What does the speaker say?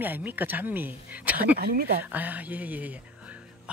아닙니까, 장미? 아닙니다. 아, 예.